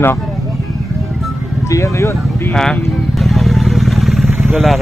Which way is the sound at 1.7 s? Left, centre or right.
Left.